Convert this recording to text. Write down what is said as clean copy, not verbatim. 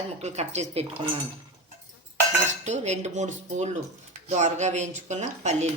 ముక్కలు కట్ చేసి పెట్టుకున్నాను. నెక్స్ట్ 2-3 స్పూన్లు దోరగా వేయించుకున్న పల్లీలు.